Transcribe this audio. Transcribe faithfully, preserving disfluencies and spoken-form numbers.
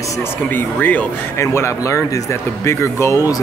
This can be real. And what I've learned is that the bigger goals